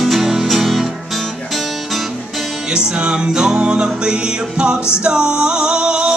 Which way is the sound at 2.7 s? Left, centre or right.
Centre.